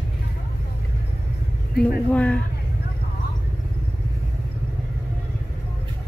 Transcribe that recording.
Nụ hoa.